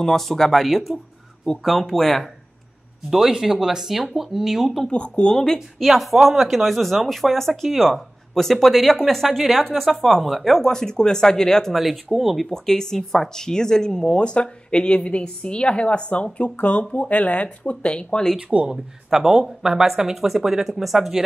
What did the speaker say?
Nosso gabarito, o campo é 2,5 Newton por Coulomb e a fórmula que nós usamos foi essa aqui, ó. Você poderia começar direto nessa fórmula. Eu gosto de começar direto na lei de Coulomb porque isso enfatiza, ele mostra, ele evidencia a relação que o campo elétrico tem com a lei de Coulomb, tá bom? Mas basicamente você poderia ter começado direto.